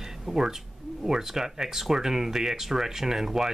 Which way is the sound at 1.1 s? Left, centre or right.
Centre.